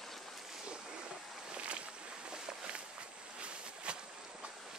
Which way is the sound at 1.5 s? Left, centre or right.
Right.